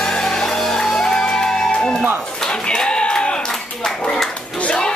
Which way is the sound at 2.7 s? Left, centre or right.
Centre.